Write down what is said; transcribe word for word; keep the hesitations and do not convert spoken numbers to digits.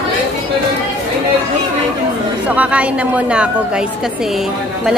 So, kakain na muna ako guys kasi